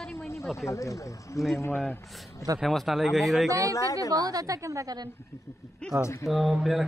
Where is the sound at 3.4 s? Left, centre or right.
Right.